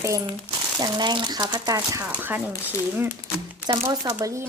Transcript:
เป็นอย่างแรกนะคะผักกาดขาวค่ะ1ชิ้น จัมโบ้สตรอเบอรี่